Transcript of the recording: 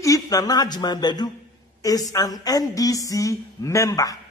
If Nana Agyemang Badu is an NDC member.